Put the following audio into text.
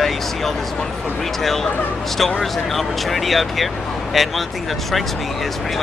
You see all these wonderful retail stores and opportunity out here. And one of the things that strikes me is pretty much